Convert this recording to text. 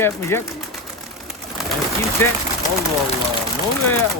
Yapmayacak. Yani kimse, Allah Allah, ne oluyor ya?